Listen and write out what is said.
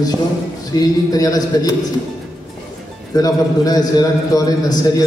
Sí tenía la experiencia. Tuve la fortuna de ser actor en la serie.